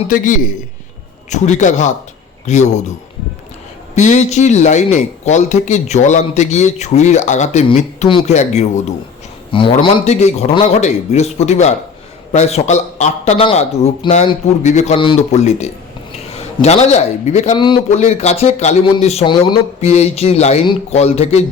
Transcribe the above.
আনতে গিয়ে ছুরিকাঘাত গৃহবধূ। পিএইচই লাইনে কল থেকে জল আনতে গিয়ে ছুরির আঘাতে মৃত্যুমুখে এক গৃহবধূ। মর্মান্তিক এই ঘটনা ঘটে বৃহস্পতিবার প্রায় সকাল 8টা নাগাদ রূপনারায়ণপুর বিবেকানন্দ পল্লীতে। জানা যায়, বিবেকানন্দ পল্লীর কাছে কালী মন্দির সংলগ্ন PHE line call থেকে।